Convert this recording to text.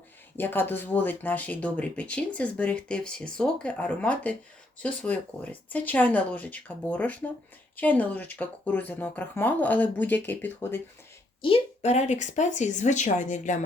яка дозволить нашій добрій печінці зберегти всі соки, аромати, всю свою користь. Це чайна ложечка борошна, чайна ложечка кукурудзяного крахмалу, але будь-який підходить. І перелік спецій звичайний для мене.